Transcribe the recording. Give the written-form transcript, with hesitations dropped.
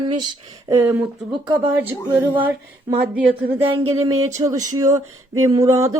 Mutluluk kabarcıkları var. Maddiyatını dengelemeye çalışıyor ve muradı.